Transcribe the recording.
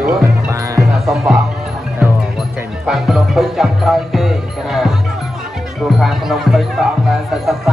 បាទ សូមព្រះអង្គ វត្តចេញ ខាងភ្នំពេញចាំក្រោយគេកណាព្រោះខាងភ្នំពេញព្រះអង្គដែលទៅសិក្សា។